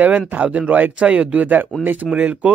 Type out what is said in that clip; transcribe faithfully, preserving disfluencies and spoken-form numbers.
Seven thousand रहेको छ। यो दुई हजार उन्नाइस मोडेलको।